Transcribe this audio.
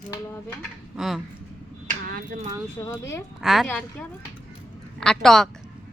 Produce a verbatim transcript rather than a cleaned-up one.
ঝোল হবে। হুম। আর মাংস হবে। আর? আর কি হবে? আর টক।